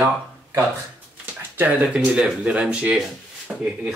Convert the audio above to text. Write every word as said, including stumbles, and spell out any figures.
أربعة. حتى هذاك l'élève اللي غيمشي.